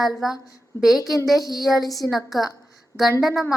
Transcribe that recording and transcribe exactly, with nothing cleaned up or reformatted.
ಅಲ್ವಾ? ಬೇಕೆಂದೇ ಹೀಯಾಳಿಸಿ ನಕ್ಕ. ಗಂಡನ.